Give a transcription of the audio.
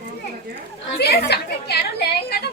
কেন লেহেঙ্গাটা?